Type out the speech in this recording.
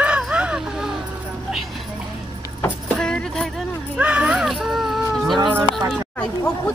खैर धैदा ना।